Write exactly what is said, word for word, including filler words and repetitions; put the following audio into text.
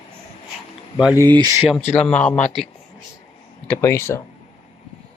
Bali, siyam sila mga kamatik. Ito pa yung isa.